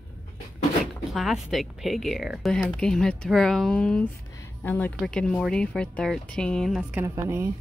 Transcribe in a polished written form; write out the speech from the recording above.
Like plastic pig ear. They have Game of Thrones and like Rick and Morty for 13. That's kind of funny.